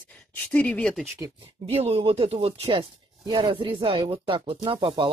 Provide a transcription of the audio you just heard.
4 веточки. Белую вот эту вот часть я разрезаю вот так вот напополам.